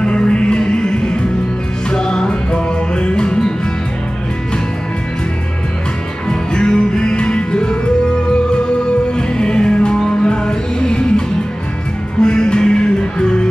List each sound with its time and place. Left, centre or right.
0.0 s music: left
6.2 s music: left
9.1 s music: left